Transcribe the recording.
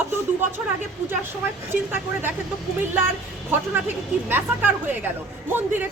গত 2 বছর আগে পূজার সময় চিন্তা করে দেখেন তো কুমিল্লার ঘটনা থেকে কি ম্যাসাকার হয়ে গেল, মন্দিরে।